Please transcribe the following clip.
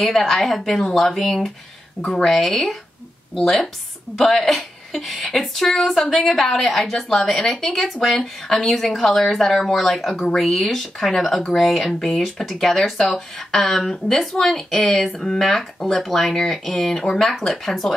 That I have been loving gray lips, but it's true, something about it, I just love it. And I think it's when I'm using colors that are more like a grayish, kind of a gray and beige put together. So this one is MAC Lip Liner in, or MAC Lip Pencil.